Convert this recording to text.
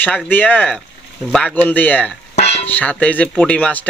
শাক দিয়া বাগুন দিয়া সাথে যে পুঁটি মাছটা।